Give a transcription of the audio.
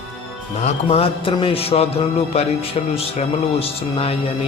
నాకు మాత్రమే శోధనలు, పరీక్షలు, శ్రమలు వస్తున్నాయి అని.